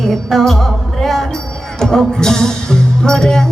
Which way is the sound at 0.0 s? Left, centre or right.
Centre.